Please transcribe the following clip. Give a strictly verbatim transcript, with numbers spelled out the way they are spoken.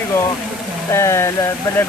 Eh, le belle.